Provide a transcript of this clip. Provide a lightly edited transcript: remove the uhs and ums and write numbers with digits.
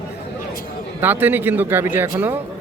দাঁতেনি কিন্তু গাভীটা এখনো।